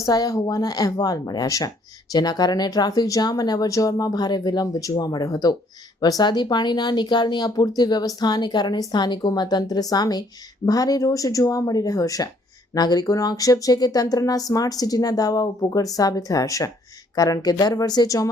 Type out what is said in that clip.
ફસાયા હોવાના અહેવાલ મળ્યા છે, જેના કારણે ટ્રાફિક જામ અને અવરજવરમાં ભારે વિલંબ જોવા મળ્યો હતો. વરસાદી પાણીના નિકાલની અપૂરતી વ્યવસ્થાને કારણે સ્થાનિકોમાં તંત્ર સામે ભારે રોષ જોવા મળી રહ્યો છે. નાગરિકોનો આક્ષેપ છે કે તંત્રના સ્માર્ટ સિટીના દાવાઓ પોકળ સાબિત થયા છે, કારણ કે દર વર્ષે ચોમાસા